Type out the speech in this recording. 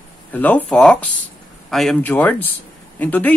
Hello folks, I am George. In today's